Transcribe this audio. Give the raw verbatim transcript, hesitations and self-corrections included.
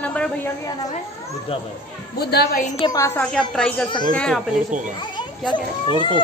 Number है भैया का, क्या नाम है? बुद्धा भाई। बुद्धा भाई, इनके पास आके आप ट्राई कर सकते हैं, यहाँ पे ले सकते हैं। क्या कह रहे हैं?